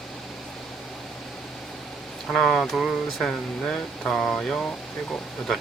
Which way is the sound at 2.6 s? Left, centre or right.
Centre.